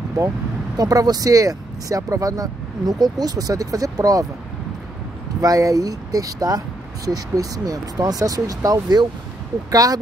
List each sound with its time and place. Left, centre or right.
0.7 s speech: right
5.4 s speech: right